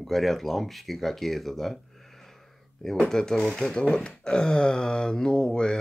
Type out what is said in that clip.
Горят лампочки какие-то, да? И вот это вот новое.